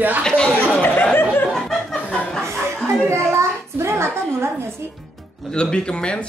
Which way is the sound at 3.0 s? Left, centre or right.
Right.